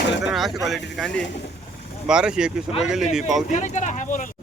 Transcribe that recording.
मित्रांनो, अशा क्वालिटीचे कांदे 1221 रुपये गेलेली पावती.